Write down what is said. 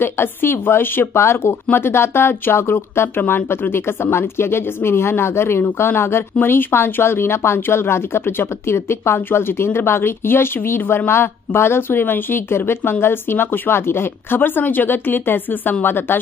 80 वर्ष पार को मतदाता जागरूकता प्रमाण पत्र देकर सम्मानित किया गया, जिसमें नेहा नागर, रेणुका नागर, मनीष पांचाल, रीना पांचाल, राधिका प्रजापति, ऋतिक पांचाल, जितेंद्र बागड़ी, यशवीर वर्मा, बादल सूर्यवंशी, गर्वित मंगल, सीमा कुशवाहा आदि रहे। खबर समय जगत के लिए तहसील संवाददाता।